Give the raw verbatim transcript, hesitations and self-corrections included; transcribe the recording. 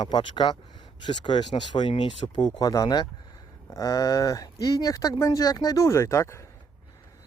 Paczka. Wszystko jest na swoim miejscu poukładane. Eee, I niech tak będzie jak najdłużej, tak?